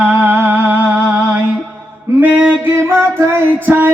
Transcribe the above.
মেঘ মাথায় ছায়া।